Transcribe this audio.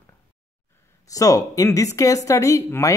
So, in this case study, my